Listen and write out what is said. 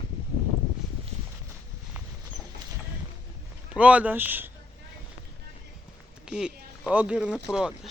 Продаж. Такий огір на продаж.